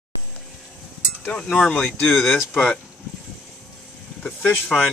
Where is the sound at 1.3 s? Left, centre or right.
Centre.